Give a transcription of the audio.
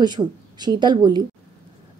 खुश हूँ, शीतल बोली।